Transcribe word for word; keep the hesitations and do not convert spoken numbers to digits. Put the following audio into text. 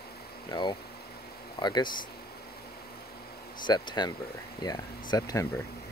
No, August, September. Yeah, September.